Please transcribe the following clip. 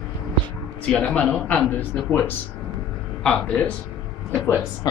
Sigan las manos, antes, después. Antes, después.